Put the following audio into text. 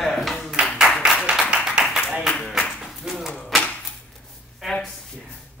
X.